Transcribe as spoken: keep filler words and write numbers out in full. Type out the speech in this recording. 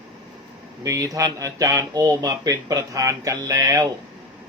มีท่านอาจารย์โอมาเป็นประธานกันแล้ว